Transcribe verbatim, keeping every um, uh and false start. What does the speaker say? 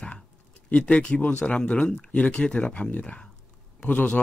이때 기브온 사람들은 이렇게 대답합니다. 보소서.